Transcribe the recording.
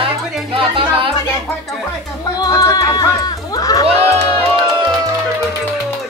快点，赶快，赶快，赶快，赶快！哇！